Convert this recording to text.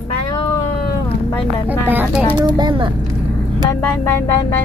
Bye bye bye bye bye bye bye bye bye.